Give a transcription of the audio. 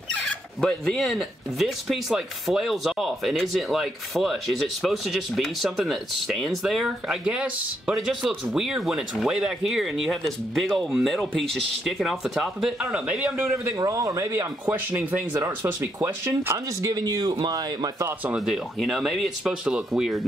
But then this piece like flails off and isn't like flush. Is it supposed to just be something that stands there, I guess? But it just looks weird when it's way back here and you have this big old metal piece just sticking off the top of it. I don't know. Maybe I'm doing everything wrong, or maybe I'm questioning things that aren't supposed to be questioned. I'm just giving you my thoughts on the deal. You know, maybe it's supposed to look weird.